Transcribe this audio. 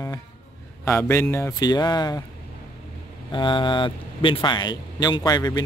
Ở bên phía bên phải, nhông quay về bên.